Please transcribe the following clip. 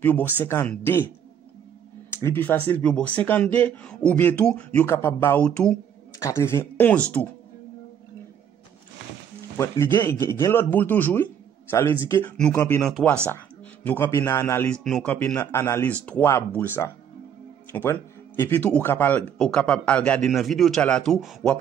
Pou yo ba w 52. Li pi fasil pou yo ba w 52, oubyen tou, yo kapab ba ou tou 91 tou. Bon, li gen lòt boul toujou, wi. Sa vle di ke nou kanpe nan 3 sa. Nou kanpe nan analiz, nou kanpe nan analiz 3 boul sa. Konprann? Epi tou, ou kapab al gade nan videyo tcha la tou, w ap.